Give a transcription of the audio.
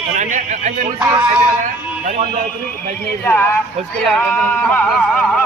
আমি বাইক নিয়ে।